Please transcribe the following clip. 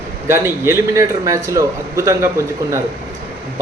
కానీ ఎలిమినేటర్ మ్యాచ్లో అద్భుతంగా పుంజుకున్నారు.